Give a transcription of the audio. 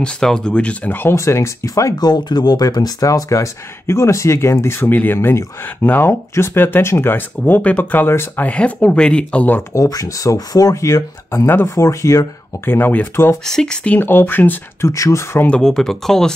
Styles, the widgets and home settings. If I go to the wallpaper and styles, guys, you're going to see again this familiar menu. Now, just pay attention, guys, wallpaper colors, I have already a lot of options. So 4 here, another 4 here. Okay, now we have 12, 16 options to choose from the wallpaper colors.